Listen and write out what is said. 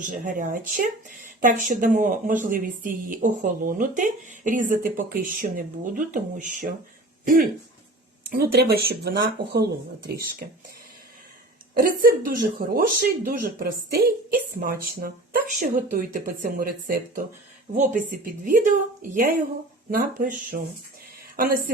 Гаряче, так що дамо можливість її охолонути. Різати поки що не буду, тому що, ну, треба, щоб вона охолола трішки. Рецепт дуже хороший, дуже простий і смачно. Так що готуйте по цьому рецепту. В описі під відео я його напишу. А на